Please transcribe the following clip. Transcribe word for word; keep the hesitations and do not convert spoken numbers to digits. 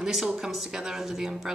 And this all comes together under the umbrella.